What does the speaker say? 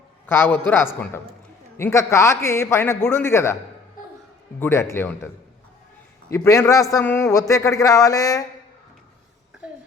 కావత్తు రాసుకుంటాం. ఇంకా కాకి పైన గుడి ఉంది కదా, గుడి అట్లే ఉంటుంది. ఇప్పుడు ఏం రాస్తాము? ఒత్తు ఎక్కడికి రావాలి?